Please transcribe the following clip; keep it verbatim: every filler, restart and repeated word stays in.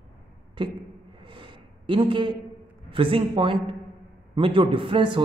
ठीक, इनके freezing point में जो डिफरेंस।